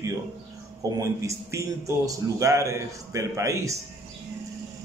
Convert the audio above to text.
Como en distintos lugares del país.